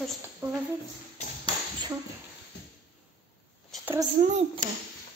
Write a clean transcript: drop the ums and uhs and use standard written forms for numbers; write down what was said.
Что ловить? Что? Что-то размыто.